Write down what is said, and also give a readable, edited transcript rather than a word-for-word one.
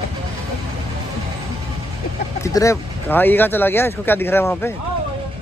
कितने कहाँ ये कहाँ चला गया, इसको क्या दिख रहा है वहाँ पे?